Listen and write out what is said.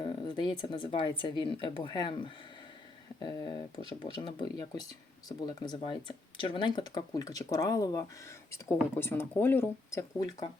Здається, називається він Богем. Боже, боже, якось забула, як називається. Червоненька така кулька, чи коралова, ось такого якогось вона кольору, ця кулька.